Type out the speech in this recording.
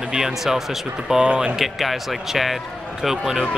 To be unselfish with the ball and get guys like Chad Copeland open.